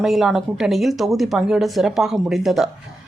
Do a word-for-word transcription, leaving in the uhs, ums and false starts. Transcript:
தலைமையிலான கூட்டணியில் தொகுதி பங்கீடு சிறப்பாக முடிந்தது.